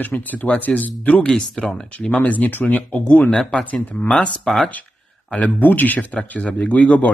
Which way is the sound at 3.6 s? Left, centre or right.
Left.